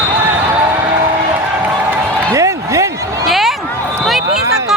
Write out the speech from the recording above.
ยิงยิง ยิงเฮ้ยพี่สก